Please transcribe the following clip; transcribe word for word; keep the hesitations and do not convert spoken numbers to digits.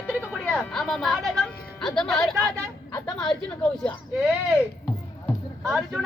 இருக்கக்கூடிய ஆமாமா. நாடகம் அதமா எதற்காக? அத்தமா அர்ஜுன கௌசியா. ஏய், அர்ஜுன.